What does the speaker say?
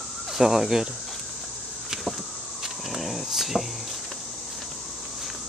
It's not that good. Alright, let's see.